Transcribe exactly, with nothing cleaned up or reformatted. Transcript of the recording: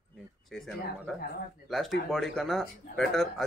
నేను చేశాను అనమాట. ప్లాస్టిక్ బాడీ కన్నా బెటర్.